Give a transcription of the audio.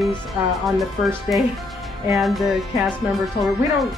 On the first day, and the cast member told her, we don't